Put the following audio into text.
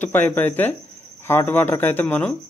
pipe అయితే hot వాటర్కి అయితే మనం